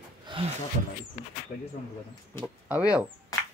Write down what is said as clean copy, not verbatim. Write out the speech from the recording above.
అవే.